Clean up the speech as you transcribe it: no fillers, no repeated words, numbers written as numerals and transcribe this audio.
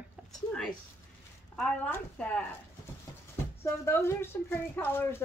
That's nice. I like that. So those are some pretty colors.